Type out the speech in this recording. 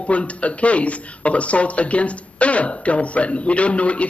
Opened a case of assault against a girlfriend. We don't know if